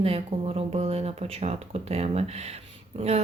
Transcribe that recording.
Яку ми робили на початку теми.